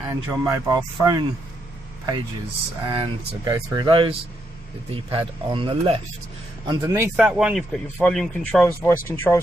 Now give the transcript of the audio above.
And your mobile phone pages, and to go through those, the D-pad on the left. Underneath that one, you've got your volume controls, voice controls.